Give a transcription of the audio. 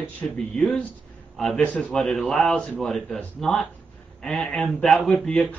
It should be used. This is what it allows and what it does not. And that would be a